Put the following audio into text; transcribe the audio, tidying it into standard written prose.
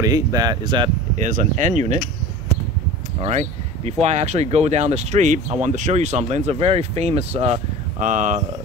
That is an end unit. All right. Before I actually go down the street, I wanted to show you something. It's a very famous